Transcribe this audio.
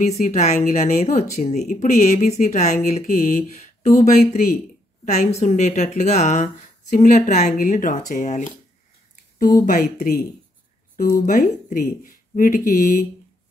ABC triangle అనేది వచ్చింది. ఇప్పుడు ఏబిసి ట్రయాంగిల్కి 2/3 టైమ్స్ ఉండేటట్లుగా సిమిలర్ ట్రయాంగిల్ని డ్రా చేయాలి. 2/3, 2/3 వీటికి.